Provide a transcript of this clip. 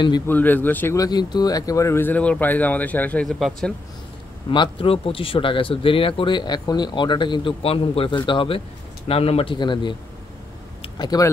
বিপুল ড্রেসগুলো, সেগুলো কিন্তু একেবারে রিজনেবল প্রাইসে আমাদের সেরা সাইজে পাচ্ছেন মাত্র 2500 টাকায়। সো দেরি না করে এখনই অর্ডারটা কিন্তু কনফার্ম করে ফেলতে হবে নাম, নাম্বার, ঠিকানা দিয়ে। একেবারে।